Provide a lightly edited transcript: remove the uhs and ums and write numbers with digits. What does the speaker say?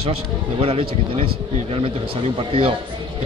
Sos de buena leche que tenés y realmente salió un partido.